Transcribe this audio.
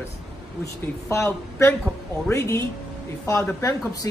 Which they filed bankrupt already. They filed the bankruptcy.